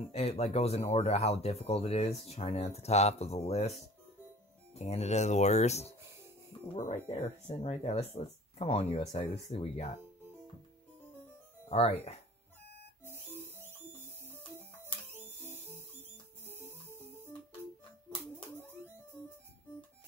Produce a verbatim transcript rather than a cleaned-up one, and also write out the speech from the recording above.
It like goes in order how difficult it is. China at the top of the list. Canada the worst. We're right there, sitting right there. Let's let's come on, U S A. Let's see what we got. All right.